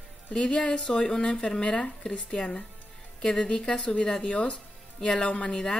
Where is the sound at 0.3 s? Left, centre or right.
Left.